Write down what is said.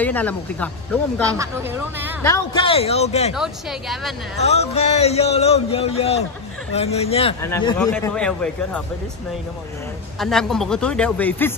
Này là một thiệt thòi, đúng không con? Mặc đồ hiệu luôn nè. Đó, ok. Dolce Gabbana. Ok, vô luôn, vô vô. Mọi người nha. Anh em có cái túi LV kết hợp với Disney nữa mọi người. Anh em có một cái túi đeo vì.